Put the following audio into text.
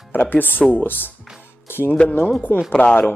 Para pessoas que ainda não compraram.